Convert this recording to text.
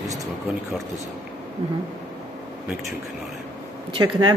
Այս թվականի քարտեզ է։ Մենք չենք հնարել։ Չեք հնարել։